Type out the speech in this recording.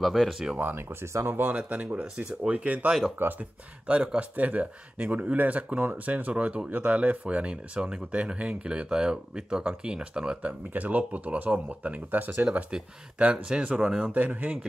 Versio, vaan niin kuin, siis sanon vaan, että niin kuin, siis oikein taidokkaasti tehty. Ja niin kuin yleensä kun on sensuroitu jotain leffoja, niin se on niin kuin tehnyt henkilö, jota ei ole vittuakaan kiinnostanut, että mikä se lopputulos on, mutta niin kuin tässä selvästi tämän sensuroinnin on tehnyt henkilö,